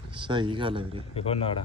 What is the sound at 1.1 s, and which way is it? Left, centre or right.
Speech, centre.